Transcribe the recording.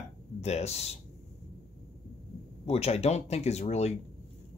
This, which I don't think is really